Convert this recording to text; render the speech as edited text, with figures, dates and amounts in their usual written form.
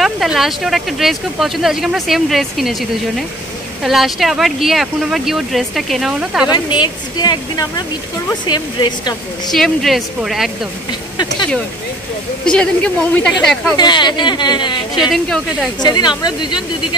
তা লাস্টে ওর একটা ড্রেস খুব পছন্দ, আজকে আমরা সেম ড্রেস কিনেছি দুজনে। তা লাস্টে আবার গিয়ে এখন আবার গিয়ে ওর ড্রেসটা কেনা হলো। তা এবার নেক্সট ডে একদিন আমরা মিট করব সেম ড্রেসটা পরে, সেম ড্রেস পরে, একদম শিওর। সেদিনকে মৌমিতাকে দেখাবো, সেদিনকে ওকে দেখাবো। সেদিন আমরা দুজন দুদিকে।